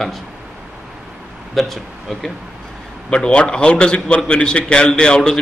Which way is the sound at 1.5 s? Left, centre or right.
Centre.